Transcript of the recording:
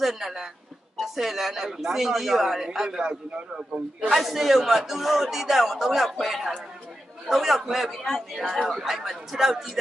32လမ်း10လမ်းနဲ့စင်ကြီးရွာတယ်။အဲ့ဆေးရုံမှာသူတို့တိတန့်ကို3ယောက်ခွဲထားတယ်။3ယောက်ခွဲပြီးကုနေတာတော့အဲ့မှာခြေထောက်ကြီး။